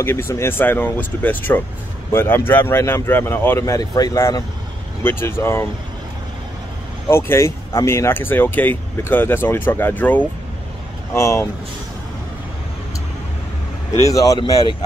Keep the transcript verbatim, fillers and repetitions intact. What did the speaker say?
Give me some insight on what's the best truck. But I'm driving right now, I'm driving an automatic Freightliner, which is um okay. I mean, I can say okay because that's the only truck I drove. Um, it is an automatic.